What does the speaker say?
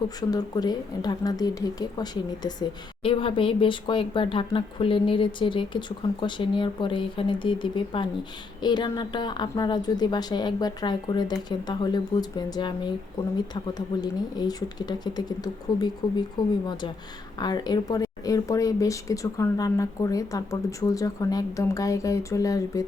খুব সুন্দর করে ঢাকনা দিয়ে ঢেকে কষিয়ে নিতেছে। এভাবেই বেশ কয়েকবার ঢাকনা খুলে নেড়ে চেড়ে কিছুক্ষণ কষিয়ে নেওয়ার পরে এখানে দিয়ে দিবে পানি। এই রান্নাটা আপনারা যদি বাসায় একবার ট্রাই করে দেখেন তাহলে বুঝবেন যে আমি কোনো মিথ্যা কথা বলিনি। এই শুটকিটা খেতে কিন্তু খুবই খুবই খুবই মজা। আর এরপরে বেশ কিছুক্ষণ রান্না করে তারপর ঝোল যখন একদম গায়ে গায়ে চলে আসবে।